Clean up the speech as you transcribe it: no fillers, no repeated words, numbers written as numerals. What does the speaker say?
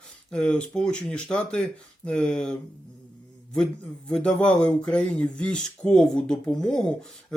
Сполучені Штати видавали Україні військову допомогу.